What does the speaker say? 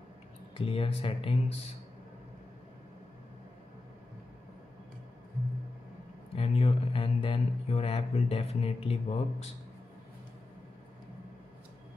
Clear settings, and then your app will definitely works.